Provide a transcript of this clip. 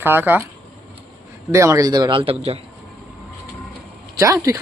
খা খা, দে আমার কাছে দেবে আলতাপ, যা যা তুই।